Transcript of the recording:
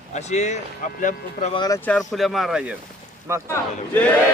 असे आपल्या प्रभागाला चार फुल्या मारायच्या. मागच्या.